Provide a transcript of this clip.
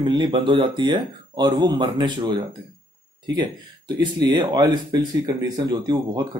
मिलनी बंद हो जाती है और वो मरने शुरू हो जाते हैं। ठीक है, तो इसलिए ऑयल स्पिल्स की कंडीशन जो होती है वो बहुत।